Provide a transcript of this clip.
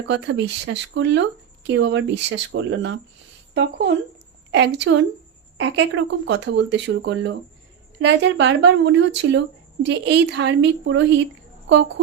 কথা বিশ্বাস করলো, কেউ আবার বিশ্বাস করলো না। তখন একজন এক এক রকম কথা বলতে শুরু করলো। রাজার বারবার মনে হচ্ছিল যে এই ধার্মিক পুরোহিত কখন।